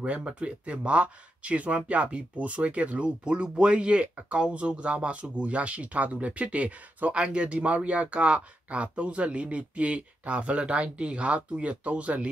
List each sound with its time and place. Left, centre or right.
0.0 s speech: right